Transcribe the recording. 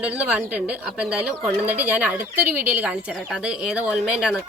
കൊണ്ടുവരുന്നു പറഞ്ഞിട്ടുണ്ട്. അപ്പോൾ എന്തായാലും കൊണ്ടുവന്നിട്ട് ഞാൻ അടുത്തൊരു വീഡിയോയിൽ കാണിച്ചു തരാം കേട്ടോ, അത് ഏത് ഓയിൻമെന്റാന്നൊക്കെ.